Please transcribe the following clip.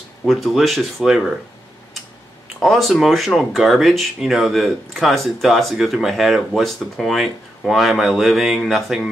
With delicious flavor. All this emotional garbage, you know, the constant thoughts that go through my head of what's the point, why am I living, nothing.